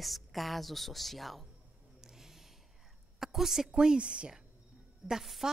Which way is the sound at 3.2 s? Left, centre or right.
Centre.